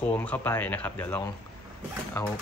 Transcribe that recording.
โคมเข้าไปนะครับ เดี๋ยวลอง เอา